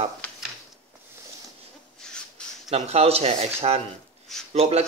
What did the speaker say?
นำเข้า Share Action ลบและ